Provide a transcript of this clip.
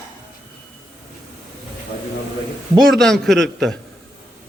Buradan kırıktı.